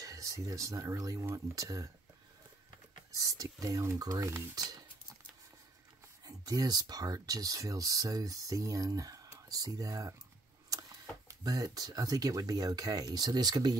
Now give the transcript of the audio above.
See, that's not really wanting to stick down great. And this part just feels so thin. See that? But I think it would be okay. So this could be